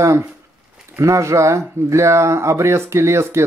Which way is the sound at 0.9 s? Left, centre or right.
Right.